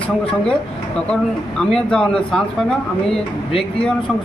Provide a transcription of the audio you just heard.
সঙ্গে সঙ্গে তখন আমি আর যাওয়ানোর চান্স পাই না, আমি ব্রেক দিয়ে সঙ্গে।